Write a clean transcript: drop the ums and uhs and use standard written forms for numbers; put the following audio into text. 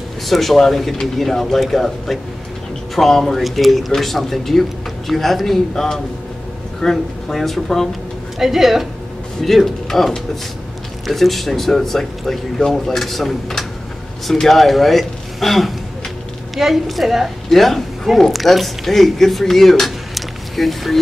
Social outing could be, like a prom or a date or something. Do you have any current plans for prom? I do. You do? Oh, that's interesting. So it's like you're going with like some guy, right? Yeah, you can say that. Yeah, cool. That's, hey, good for you. Good for you.